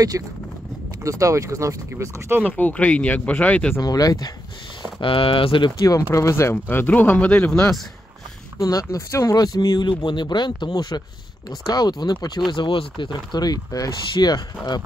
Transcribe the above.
Доставочка, знову ж таки, безкоштовна по Україні. Як бажаєте, замовляйте. Залюбки вам привеземо. Друга модель в нас, ну, в цьому році мій улюблений бренд, тому що Скаут, вони почали завозити трактори ще.